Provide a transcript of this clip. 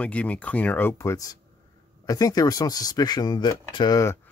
It gave me cleaner outputs. I think there was some suspicion that